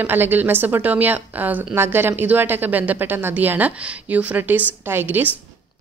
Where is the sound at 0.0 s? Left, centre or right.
Right.